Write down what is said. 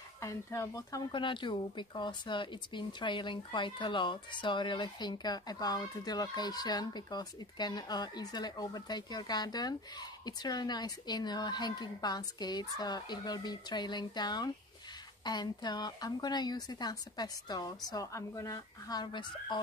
And what I'm gonna do, because it's been trailing quite a lot, so I really think about the location, because it can easily overtake your garden. It's really nice in hanging baskets, it will be trailing down. And I'm gonna use it as a pesto, so I'm gonna harvest all.